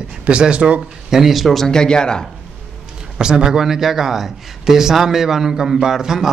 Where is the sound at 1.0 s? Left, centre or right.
Centre.